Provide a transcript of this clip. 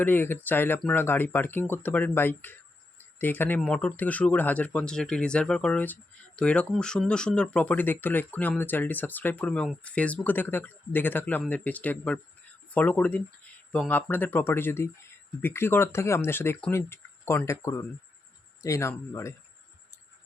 এখানে চাইলে আপনারা গাড়ি পার্কিং করতে পারেন, বাইক। তো এখানে মোটর থেকে শুরু করে 1050 একটি রিজার্ভার করা রয়েছে। তো এরকম সুন্দর সুন্দর প্রপার্টি দেখতে হলে এক্ষুনি আমাদের চ্যানেলটি সাবস্ক্রাইব করুন এবং ফেসবুকে দেখে থাকলে আমাদের পেজটি একবার ফলো করে দিন এবং আপনাদের প্রপার্টি যদি বিক্রি করার থাকে আমাদের সাথে এক্ষুনি কন্ট্যাক্ট করুন এই নাম্বারে।